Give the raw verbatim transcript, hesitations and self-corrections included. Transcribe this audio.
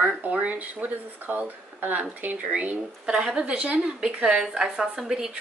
Burnt orange. What is this called? Um, tangerine. But I have a vision because I saw somebody